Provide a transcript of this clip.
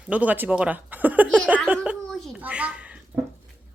너도 같이 먹어라. 이게 나무 소신. 먹어.